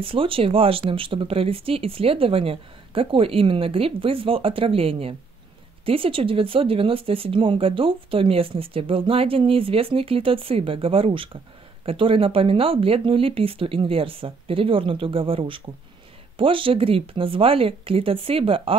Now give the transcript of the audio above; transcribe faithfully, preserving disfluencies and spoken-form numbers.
Случай важным, чтобы провести исследование, какой именно гриб вызвал отравление. В тысяча девятьсот девяносто седьмом году в той местности был найден неизвестный клитоцибе, говорушка, который напоминал бледную леписту инверса, перевернутую говорушку. Позже гриб назвали клитоцибе.